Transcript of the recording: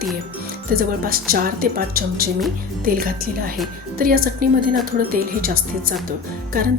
आहे. तर जवळपास 4 ते 5 चमचे मी तेल घातलेलं आहे. तर या चटणीमध्ये ना थोडं तेल हे जास्तीच जातं, कारण.